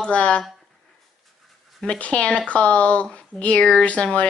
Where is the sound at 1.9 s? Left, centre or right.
Left.